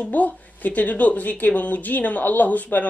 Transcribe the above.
Subuh, kita duduk berzikir memuji nama Allah Subhanahu.